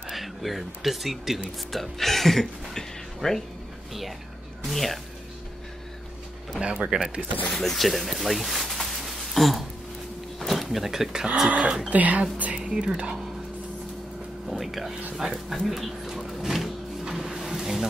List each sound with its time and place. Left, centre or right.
0.1 s speech: centre
4.6 s speech: centre
6.6 s speech: right
7.5 s speech: centre
11.4 s speech: right
11.9 s speech: right
12.5 s speech: right
14.5 s speech: centre
17.0 s a sound: centre